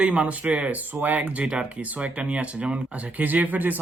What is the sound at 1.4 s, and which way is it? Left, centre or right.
Speech, centre.